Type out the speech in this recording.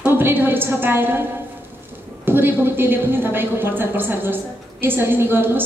पम्पलेटहरू छपाएर थोरै बहुत त्यसले पनि दबाईको प्रचार प्रसार गर्छ, त्यसरी नै गर्नुहोस्।